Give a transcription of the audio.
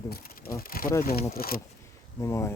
А в попереднього, наприклад, немає.